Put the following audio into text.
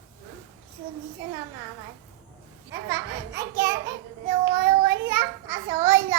কিছু দিছে না মা আমার। আছে।